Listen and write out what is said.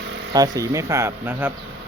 ทาสีไม่ขาดนะครับ